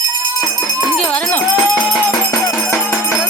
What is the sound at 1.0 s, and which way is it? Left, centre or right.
Music, centre.